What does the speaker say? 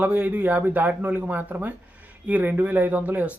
45, 50 దాటిన వాళ్ళకి మాత్రమే ఈ 2500.